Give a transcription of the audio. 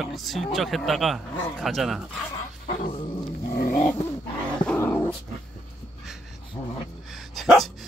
슬쩍 했다가 가잖아.